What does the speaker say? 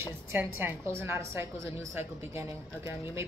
1010, closing out of cycles, a new cycle beginning. Again, you may